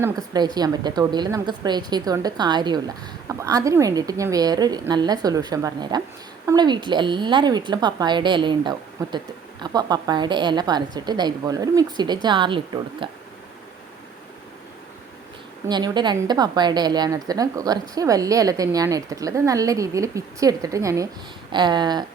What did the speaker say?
നമുക്ക് സ്പ്രേ ചെയ്യാൻ പറ്റുക. തൊടിയിൽ നമുക്ക് സ്പ്രേ ചെയ്തുകൊണ്ട് കാര്യമില്ല. അപ്പോൾ അതിന് വേണ്ടിയിട്ട് ഞാൻ വേറൊരു നല്ല സൊല്യൂഷൻ പറഞ്ഞുതരാം. നമ്മളെ വീട്ടിൽ എല്ലാവരുടെ വീട്ടിലും പപ്പായയുടെ ഇലയുണ്ടാവും മുറ്റത്ത്. അപ്പോൾ പപ്പായയുടെ ഇല പറിച്ചിട്ട് ഇതുപോലെ ഒരു മിക്സിയുടെ ജാറിലിട്ട് കൊടുക്കുക. ഞാനിവിടെ 2 പപ്പായയുടെ ഇലയാണ് എടുത്തിട്ട്, കുറച്ച് വലിയ ഇല തന്നെയാണ് എടുത്തിട്ടുള്ളത്. നല്ല രീതിയിൽ പിച്ചെടുത്തിട്ട് ഞാൻ